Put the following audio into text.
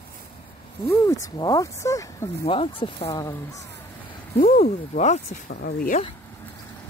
Ooh, it's water and waterfalls. Ooh, the waterfall here.